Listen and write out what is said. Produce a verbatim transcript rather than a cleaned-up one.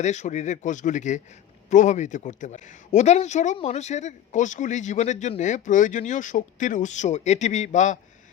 শরীরের কোষগুলিকে প্রভাবিত করতে পারে। উদাহরণস্বরূপ, মানুষের কোষগুলি জীবনের জন্য প্রয়োজনীয় শক্তির উৎস এটিপি বা।